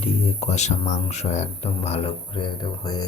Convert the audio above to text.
দিয়ে কষা মাংস একদম ভালো করে একদম হয়ে।